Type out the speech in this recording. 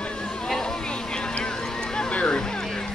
Berry.